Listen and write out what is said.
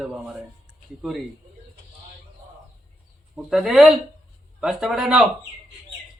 দেবো আমারে, কি করি? মুক্তাদিল, পাঁচটা বাটা নাও।